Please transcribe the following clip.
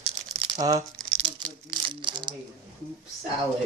I made a poop salad.